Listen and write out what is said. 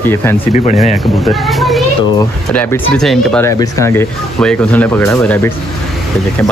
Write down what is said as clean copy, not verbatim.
ये फैंसी भी पड़े हुए हैं कबूतर। तो रैबिट्स भी थे इनके पास, रैबिट्स कहाँ गए? वो एक उन्होंने पकड़ा वो रैबिट्स। तो देखें।